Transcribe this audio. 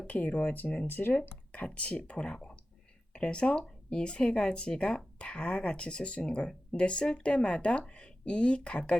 이루어지는지를 같이 보라고. 그래서 이 세 가지가 다 같이 쓸 수 있는 거예요. 근데 쓸 때마다 이 각각.